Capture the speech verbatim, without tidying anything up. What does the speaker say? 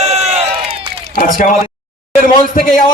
আজকে আমাদের মঞ্চ থেকে।